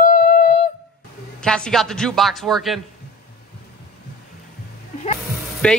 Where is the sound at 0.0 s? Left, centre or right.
Left.